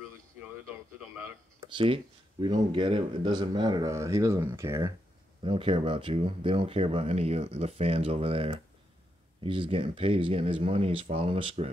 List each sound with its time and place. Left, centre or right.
1.7 s speech: centre